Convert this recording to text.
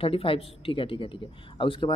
35, ठीक है ठीक है ठीक है। और उसके बाद।